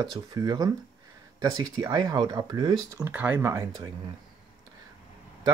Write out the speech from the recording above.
Dazu führen, dass sich die Eihaut ablöst und Keime eindringen.